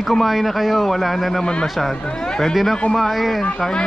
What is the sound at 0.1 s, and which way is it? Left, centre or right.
A man's voice, centre.